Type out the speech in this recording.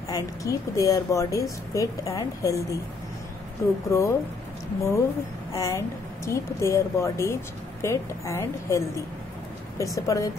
And keep their bodies fit and healthy. To grow, move and keep their bodies fit and healthy. फिर से पढ़ देती।